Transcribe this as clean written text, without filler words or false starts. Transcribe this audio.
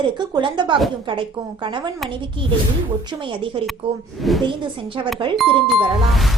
குழந்தை பாக்கியம் கிடைக்கும். கணவன் மனைவிக்கு இடையில் ஒற்றுமை அதிகரிக்கும். பிரிந்து சென்றவர்கள் திரும்பி வரலாம்.